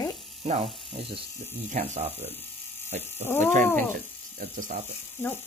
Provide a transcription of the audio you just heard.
No, it's just, you can't stop it. Like try and pinch it to stop it. Nope.